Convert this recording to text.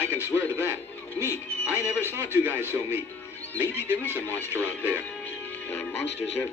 I can swear to that. Meek. I never saw two guys so meek. Maybe there is a monster out there. There are monsters everywhere.